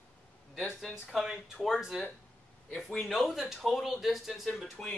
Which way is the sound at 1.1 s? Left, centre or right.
Centre.